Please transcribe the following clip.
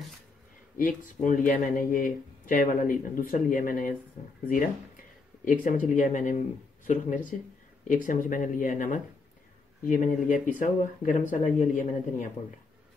एक स्पून लिया है मैंने ये चाय वाला, दूसरा लिया है मैंने ज़ीरा, एक चम्मच लिया है मैंने सुरख मिर्च, एक चम्मच मैंने लिया है नमक, ये मैंने लिया है पिसा हुआ गरम मसाला, ये लिया मैंने धनिया पाउडर।